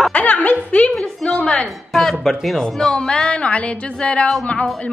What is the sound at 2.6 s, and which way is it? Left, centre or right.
A woman's voice, left.